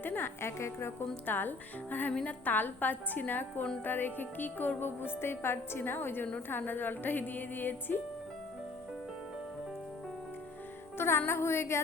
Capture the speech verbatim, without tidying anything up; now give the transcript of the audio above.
না এক এক রকম তাল, আর আমি না তাল পাচ্ছি না, কোনটা রেখে কি করব বুঝতেই পারছি না, ওই জন্য ঠান্ডা জলটাই দিয়ে দিয়েছি। তো রান্না হয়ে গেছে।